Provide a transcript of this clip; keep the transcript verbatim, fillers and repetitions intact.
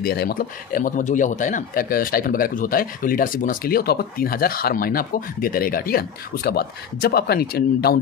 दे रहे हैं, मतलब मतलब जो यह होता है ना एक स्टाइपेंड वगैरह कुछ होता है तो लीडरशिप बोनस के लिए, तो आपको तीन हज़ार हर महीना आपको देते रहेगा, ठीक है। उसका बाद जब आपका नीचे डाउन।